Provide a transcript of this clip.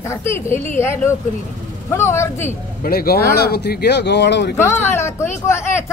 धरती झेली है डोकरी। सुणो अर्जी। बड़े गांव वाला मत गया, गांव वाला। गांव वाला कोई को ए।